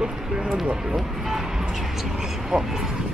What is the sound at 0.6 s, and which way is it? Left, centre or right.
Speech, centre.